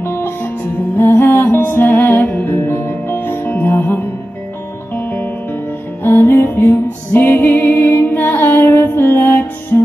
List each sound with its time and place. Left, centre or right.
0.0 s music: left